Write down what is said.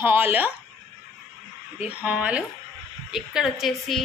Hall, ఇది hall. ఇక్కడ వచ్చేసి.